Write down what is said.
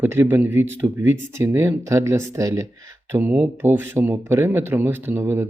Потрібен відступ від стіни та для стелі. Тому по всьому периметру ми встановили.